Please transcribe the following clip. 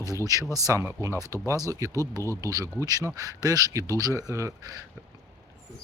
Влучила саме у нафтобазу, і тут було дуже гучно теж і дуже.